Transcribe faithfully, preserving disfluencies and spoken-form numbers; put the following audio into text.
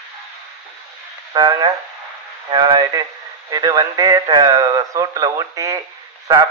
பாருங்க, இது இது வந்து சோட்டில் ஊற்றி சாப்.